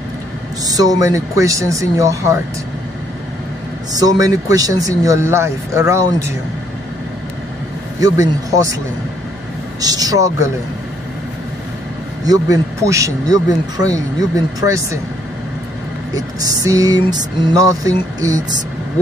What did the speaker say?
So many questions in your heart. So many questions in your life around you. You've been hustling, struggling. You've been pushing, you've been praying, you've been pressing. It seems nothing is